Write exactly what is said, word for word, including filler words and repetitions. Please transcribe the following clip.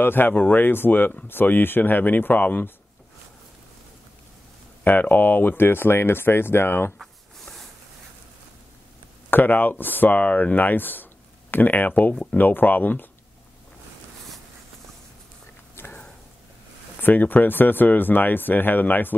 Does have a raised lip, so you shouldn't have any problems at all with this laying this face down. Cutouts are nice and ample, no problems. Fingerprint sensor is nice and has a nice